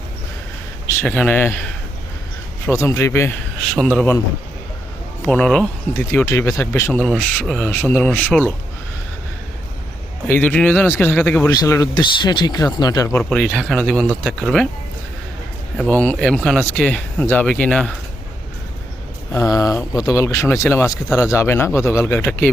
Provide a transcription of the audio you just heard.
সেখানে প্রথম ট্রিপে সুন্দরবন 15, দ্বিতীয় ট্রিপে থাকবে সুন্দরবন 16। এই দুটি নৌযান আজকে ঢাকা থেকে বরিশালের উদ্দেশ্যে ঠিক রাত 9টার পরপরই ঢাকা নদী বন্দর ত্যাগ করবে। এবং এম খান আজকে যাবে কি না, গতকালকে শুনেছিলাম আজকে তারা যাবে না। গতকালকে একটা।